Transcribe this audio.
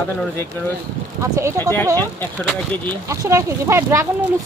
Noodles, egg noodles. আচ্ছা, এটা কত ভাইয়া? 100 টাকা কেজি। 100 টাকা কেজি। ভাই, ড্রাগন নুডলস।